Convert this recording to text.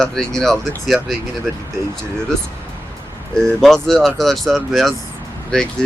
Rengini aldık. Siyah rengini birlikte inceliyoruz. Bazı arkadaşlar beyaz renkli.